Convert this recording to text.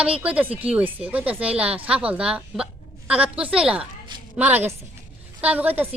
আমি কইতাছি কি হয়েছে, কইতাছে এলা সাফলদা আঘাত করছে, এলা মারা গেছে। তো আমি কইতাছি।